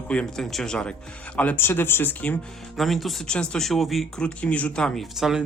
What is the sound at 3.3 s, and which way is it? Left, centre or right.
Speech, centre.